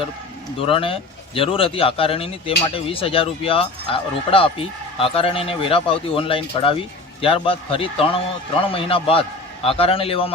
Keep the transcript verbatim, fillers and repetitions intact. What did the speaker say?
ધોરણે જરૂર હતી આકારણીની, તે માટે વીસ હજાર રૂપિયા આ- રોકડા આપી આકારણીને વેરા પાવતી ઓનલાઈન કઢાવી. ત્યારબાદ ફરી ત્રણ ત્રણ મહિના બાદ આકારણી લેવા.